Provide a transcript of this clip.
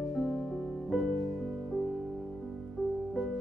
(no speech)